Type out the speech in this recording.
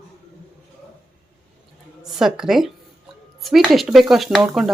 ಸಕ್ಕರೆ. ಸ್ವೀಟ್ ಎಷ್ಟು ಬೇಕೋ ಅಷ್ಟು ನೋಡ್ಕೊಂಡು.